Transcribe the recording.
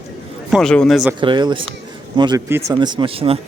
Може, вони закрились, може, піца не смачна.